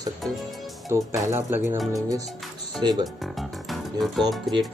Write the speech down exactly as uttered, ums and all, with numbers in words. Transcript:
सकते हो। तो पहला प्लगइन हम लेंगे sabre, new comp create.